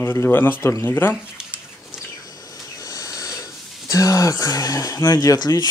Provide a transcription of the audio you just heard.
Ролевая настольная игра. Так, найди отличия.